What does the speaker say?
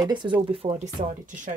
This was all before I decided to show